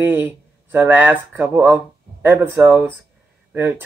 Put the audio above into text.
The last couple of episodes. We'll